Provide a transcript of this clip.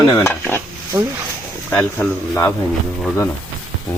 নেবে না, কাল খাল লাভ হয়নি, বোঝো না।